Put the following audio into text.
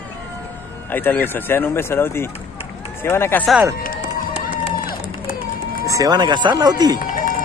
Ahí está el beso, se dan un beso, Lauti. Se van a casar. ¿Se van a casar, Lauti?